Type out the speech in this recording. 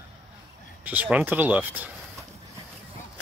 Just run to the left.